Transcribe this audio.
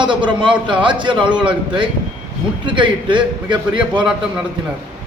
ராமநாதபுரம் மாவட்ட ஆட்சியர் அலுவலகத்தை முற்றுகையிட்டு மிகப்பெரிய போராட்டம் நடத்தினார்.